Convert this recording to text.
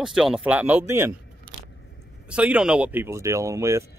Was still on the flight mode then. So you don't know what people's dealing with.